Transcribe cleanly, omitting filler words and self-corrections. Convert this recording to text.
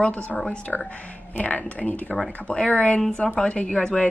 World is our oyster, and I need to go run a couple errands. I'll probably take you guys with.